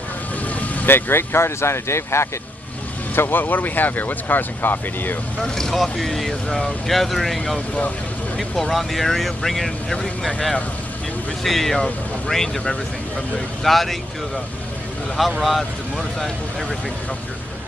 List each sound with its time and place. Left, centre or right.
0.8 s speech: left
3.2 s speech: left
5.4 s speech: centre
15.2 s speech: centre